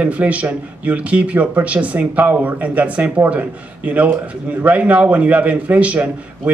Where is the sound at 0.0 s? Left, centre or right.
Right.